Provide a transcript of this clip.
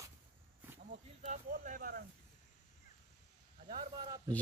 हम वकील साहब बोल रहे बाराबंकी से। हजार बार।